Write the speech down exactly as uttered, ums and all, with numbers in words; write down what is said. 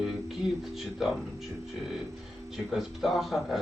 кіт, чи там, чи, чи, чи якась птаха.